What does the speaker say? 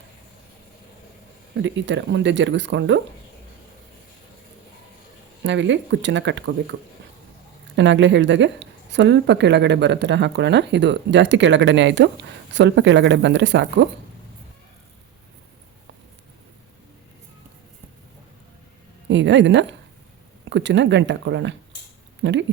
ನೋಡಿ, ಈ ಥರ ಮುಂದೆ ಜರುಗಿಸ್ಕೊಂಡು ನಾವಿಲ್ಲಿ ಕುಚ್ಚನ್ನು ಕಟ್ಕೋಬೇಕು. ನಾನಾಗಲೇ ಹೇಳ್ದಾಗೆ ಸ್ವಲ್ಪ ಕೆಳಗಡೆ ಬರೋ ಥರ ಹಾಕ್ಕೊಳ್ಳೋಣ. ಇದು ಜಾಸ್ತಿ ಕೆಳಗಡೆನೇ ಆಯಿತು, ಸ್ವಲ್ಪ ಕೆಳಗಡೆ ಬಂದರೆ ಸಾಕು. ಈಗ ಇದನ್ನು ಕುಚ್ಚನ್ನು ಗಂಟು ಹಾಕ್ಕೊಳ್ಳೋಣ. ನೋಡಿ.